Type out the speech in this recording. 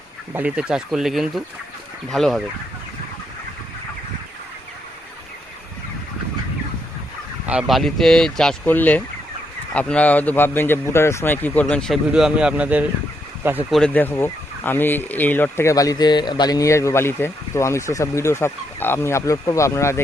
বালিতে চাষ করলে কিন্তু ভালো হবে। আর বালিতে চাষ করলে আপনারা হয়তো ভাববেন যে বুটারের সময় কী করবেন, সে ভিডিও আমি আপনাদের কাছে করে দেখাবো। আমি এই লট থেকে বালি নিয়ে আসবো বালিতে, তো আমি সেসব ভিডিও সব আমি আপলোড করবো, আপনারা।